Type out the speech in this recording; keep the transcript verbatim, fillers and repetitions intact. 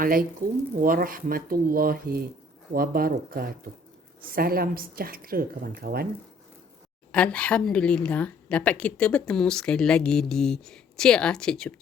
Assalamualaikum warahmatullahi wabarakatuh. Salam sejahtera, kawan-kawan. Alhamdulillah, dapat kita bertemu sekali lagi di C A Cik Cup.